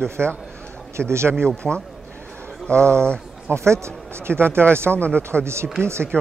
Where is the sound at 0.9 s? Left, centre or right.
Right.